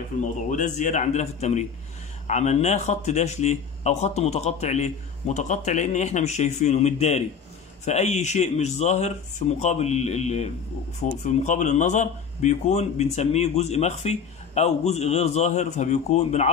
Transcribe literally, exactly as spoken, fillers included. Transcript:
في الموضوع، وده الزيادة عندنا في التمرين. عملناه خط dash ليه؟ أو خط متقطع ليه؟ متقطع لأن إحنا مش شايفينه، متداري. فاي شيء مش ظاهر في مقابل ال- في مقابل النظر بيكون بنسميه جزء مخفي أو جزء غير ظاهر، فبيكون بنعبر.